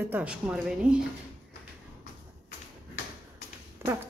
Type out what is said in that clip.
Etaj, cum ar veni. Practic.